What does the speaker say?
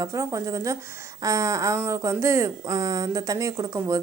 அப்புறம் கொஞ்சம் கொஞ்சம் அவங்களுக்கு வந்து அந்த தண்ணியை கொடுக்கும்போது.